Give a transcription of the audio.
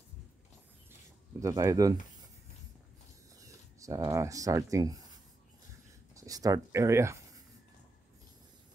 Punta tayo dun sa start area.